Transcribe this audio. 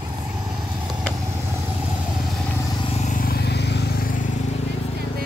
You can stand there.